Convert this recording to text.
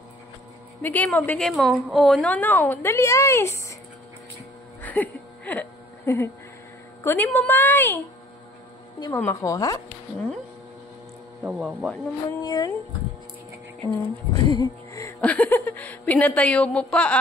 Bigay mo, bigay mo. Oh, no, no. Dali, Ice. Kunin mo, Mai. Hindi mo makuha? Hmm? Kawawa naman yan. Pinatayo mo pa, ah.